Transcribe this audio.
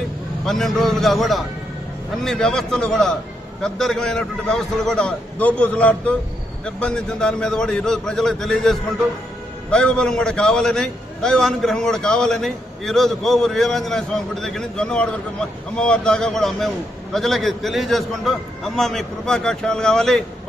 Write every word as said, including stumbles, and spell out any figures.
పన్నెండు రోజులుగా కూడా అన్ని వ్యవస్థలు కూడా పెద్దరికమైనటువంటి వ్యవస్థలు కూడా దోబూచులాడుతూ నిర్బంధించిన దాని మీద కూడా ఈరోజు ప్రజలకు తెలియజేసుకుంటూ దైవబలం కూడా కావాలని, దైవానుగ్రహం కూడా కావాలని ఈరోజు కోవూరు వీరాంజనేయ స్వామి గుడి దగ్గర నుంచి జొన్నవాడ వరకు అమ్మవారి దాకా కూడా మేము ప్రజలకి తెలియజేసుకుంటూ అమ్మ మీ కృపాకటాక్షాలు కావాలి.